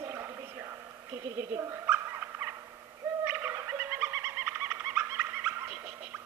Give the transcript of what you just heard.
Like a big girl. Get it, get it, get it, get it.